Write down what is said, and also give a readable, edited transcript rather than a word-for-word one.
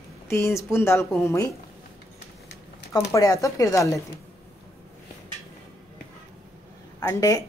3 spoon डाल को हूँ मैं, कम पड़े तो फिर डाल लेती हूँ। अंडे।